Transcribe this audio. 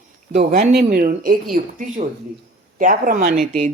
दोघांनी मिळून एक युक्ती शोधली. त्याप्रमाणे ते.